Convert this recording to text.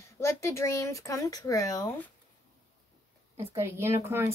Let the dreams come true. It's got a unicorn.